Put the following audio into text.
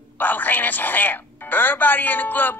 I'm clean as hell. Everybody in the club.